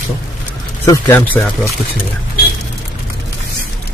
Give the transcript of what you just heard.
तो सिर्फ कैंप्स है यहाँ पे और कुछ नहीं है।